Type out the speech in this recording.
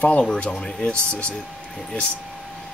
Followers on it. It's.